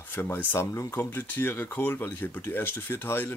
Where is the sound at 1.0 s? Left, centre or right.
Left.